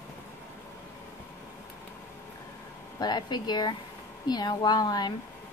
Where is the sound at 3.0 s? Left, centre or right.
Left.